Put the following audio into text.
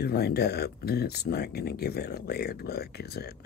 Lined up, then it's not going to give it a layered look, is it?